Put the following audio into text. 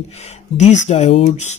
These diodes